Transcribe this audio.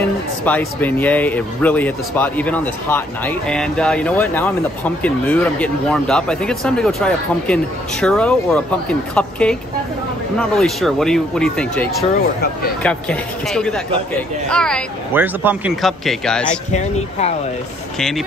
Spice beignet. It really hit the spot, even on this hot night. And you know what? Now I'm in the pumpkin mood. I'm getting warmed up. I think it's time to go try a pumpkin churro or a pumpkin cupcake. I'm not really sure. What do you think, Jake? Churro or cupcake? Cupcake. Let's go get that cupcake. All right. Where's the pumpkin cupcake, guys? At Candy Palace. Candy